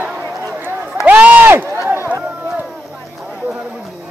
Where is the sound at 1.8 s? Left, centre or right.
Right.